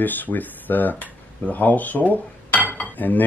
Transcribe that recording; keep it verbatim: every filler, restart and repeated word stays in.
This with, uh, with a hole saw, and then.